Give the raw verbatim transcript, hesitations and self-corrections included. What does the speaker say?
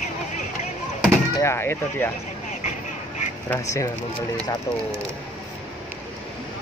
Ya, itu dia. Berhasil membeli satu.